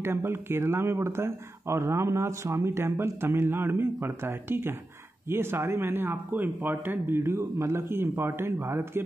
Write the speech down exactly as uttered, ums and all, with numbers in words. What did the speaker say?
Temple Kerala में पड़ता है और रामनाथ स्वामी टेम्पल तमिलनाडु में पड़ता है। ठीक है, ये सारे मैंने आपको इम्पॉर्टेंट वीडियो मतलब कि इम्पॉर्टेंट भारत के।